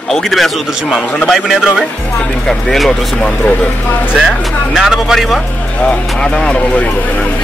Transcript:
Awor ki ta bai hasi otro siman? Bo anda bai kuné atrobe? Nos ta bin kandela otro siman atrobe. Sè? Nada pa pariba? Ah, nada nada pa pariba.